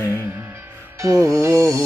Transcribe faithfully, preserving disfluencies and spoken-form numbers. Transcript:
Whoa.